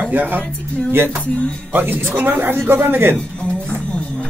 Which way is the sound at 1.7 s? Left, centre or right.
Right.